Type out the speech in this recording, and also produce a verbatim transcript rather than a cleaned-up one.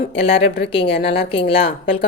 எல்லோரும் எப்படி இருக்கீங்க? நல்லா இருக்கீங்களா? Welcome.